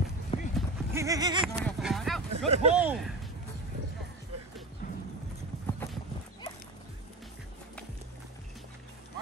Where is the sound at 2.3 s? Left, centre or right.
Right.